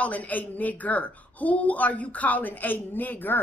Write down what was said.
A nigger? Who are you calling a nigger?